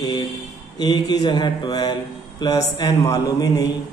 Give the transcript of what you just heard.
8, ए की जगह 12 plus N मालूम ही नहीं।